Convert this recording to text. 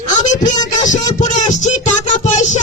আমি প্রিয়াঙ্কা শেরপুরে আসছি টাকা পয়সা।